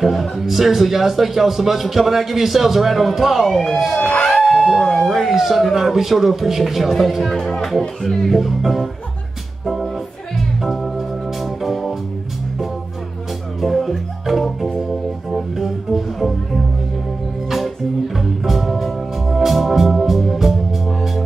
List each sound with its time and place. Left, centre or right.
0.0 s a man's voice: centre
4.0 s speech: left
4.6 s a sound: centre
5.0 s a man's voice: centre
10.6 s organ: centre
13.6 s music: centre
17.5 s music: centre